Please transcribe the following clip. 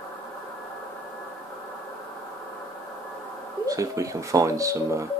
See if we can find some